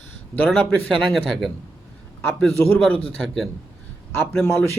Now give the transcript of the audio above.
ধরেন আপনি ফেনাংয়ে থাকেন, আপনি জহুর বারুতে থাকেন, আপনি মালয়েশিয়া।